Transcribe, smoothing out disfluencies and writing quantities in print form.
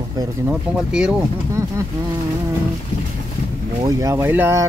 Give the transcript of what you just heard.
Pero si no me pongo al tiro, voy a bailar.